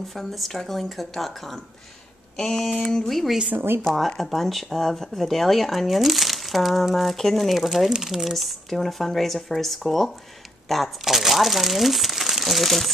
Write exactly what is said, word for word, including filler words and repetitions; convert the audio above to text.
From the struggling cook dot com. And we recently bought a bunch of Vidalia onions from a kid in the neighborhood. He was doing a fundraiser for his school. That's a lot of onions. As you can